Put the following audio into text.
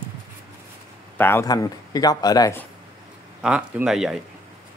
Tạo thành cái góc ở đây. Đó, chúng ta vậy.